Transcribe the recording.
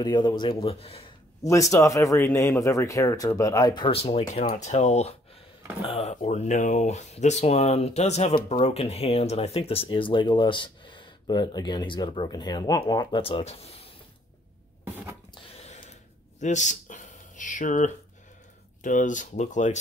Video that was able to list off every name of every character, but I personally cannot tell or know. This one does have a broken hand, and I think this is Legolas, but again, he's got a broken hand. Wah, wah, that sucks. This sure does look like